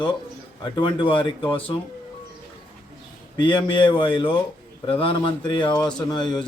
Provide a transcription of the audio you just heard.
అటువంటి వారి కోసం PMAYలో ప్రధానమంత్రి ఆవాసన యోజన.